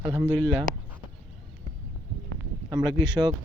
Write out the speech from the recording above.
আলহামদুলিল্লাহ, আমরা কৃষক।